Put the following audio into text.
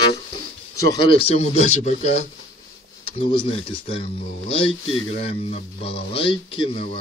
Все, харе, всем удачи, пока. Ну, вы знаете, ставим лайки, играем на балалайке, на.